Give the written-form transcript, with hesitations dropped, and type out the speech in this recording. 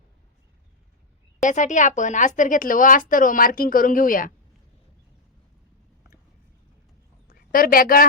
त्यासाठी आपण अस्तर घेतलं व अस्तर मार्किंग करून घेऊया. तर बॅक गळा.